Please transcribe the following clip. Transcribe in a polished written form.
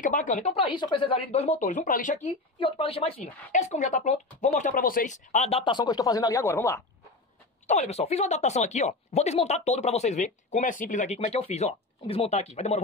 Fica bacana. Então, para isso, eu precisaria de dois motores, um para lixa aqui e outro para lixa mais fina. Esse, como já está pronto, vou mostrar para vocês a adaptação que eu estou fazendo ali agora. Vamos lá. Então, olha, pessoal, fiz uma adaptação aqui, ó. Vou desmontar todo para vocês verem como é simples aqui, como é que eu fiz, ó. Vamos desmontar aqui. Vai demorar.